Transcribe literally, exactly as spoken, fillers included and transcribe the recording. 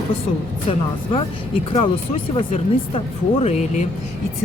Посол — це назва, ікра лососєва зерниста форелі. І ціна